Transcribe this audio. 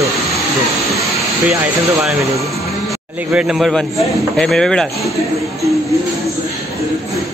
फिर आइसक्रीम तो बाहर मिलेगी। Garlic bread number 1 है, मेरे भी डाल।